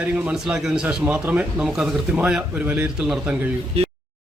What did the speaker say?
കാര്യങ്ങൾ മനസ്സിലാക്കിയതിന് ശേഷം മാത്രമേ നമുക്കത് കൃത്യമായ ഒരു വിലയിരുത്തൽ നടത്താൻ കഴിയൂ.